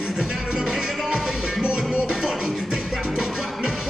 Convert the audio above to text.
And now that I'm A&R, they look more and more funny. They rap for platinum.